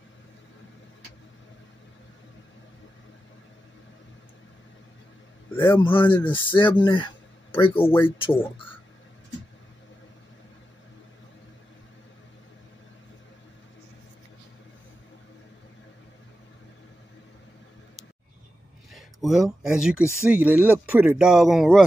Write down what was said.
1170 breakaway torque. Well, as you can see, they look pretty doggone rusty.